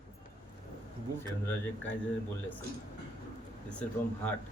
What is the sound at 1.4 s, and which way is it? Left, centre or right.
Speech, centre.